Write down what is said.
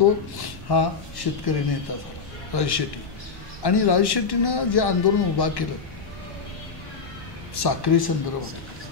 तो हा शेतकरी नेता झाला राजू शेट्टी. आणि राजू शेट्टीनं जे आंदोलन उभा केलं साखरेसंदर्भात.